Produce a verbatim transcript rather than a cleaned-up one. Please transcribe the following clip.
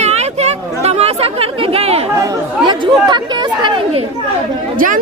आए थे, तमाशा करके गए हैं। ये झूठा केस करेंगे। जन।